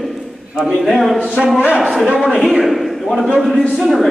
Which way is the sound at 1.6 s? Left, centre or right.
Right.